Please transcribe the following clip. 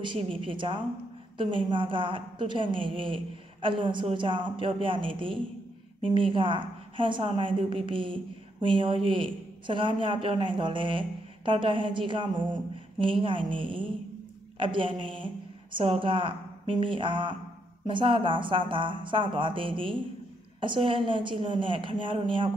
ရှိပြီဖြစ်ကြောင်း သူ့မိန်းမက သူ့ထက်ငယ်၍ အလွန်ဆိုးကြောင်း ပြောပြနေသည်။ မိမိက ဟန်ဆောင်နိုင်သူပီပီ ဝင်ရော၍ စကားများပြောနိုင်တော်လဲ ဒေါက်တာဟန်ကြီးကမူ ငေးငိုင်နေ၏။ အပြန်တွင် ဇော်က မိမိအား မစသာစသာစသွားသေးသည်။ အစွဲအလန်းကြီးလွန်းတဲ့ ခမည်းတော်နှစ်ယောက်။